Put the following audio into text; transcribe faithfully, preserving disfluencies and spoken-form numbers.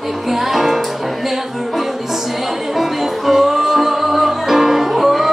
You got, you never really said it before.